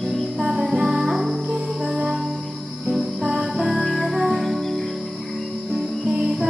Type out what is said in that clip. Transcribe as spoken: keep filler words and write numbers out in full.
Bhavanam Kevalam Bhavanam.